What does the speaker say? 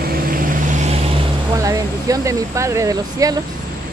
Con la bendición de mi Padre de los cielos.